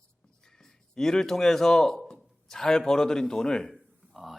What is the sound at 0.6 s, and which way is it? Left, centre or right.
A man's voice, centre.